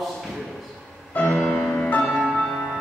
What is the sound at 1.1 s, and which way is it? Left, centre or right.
Music, left.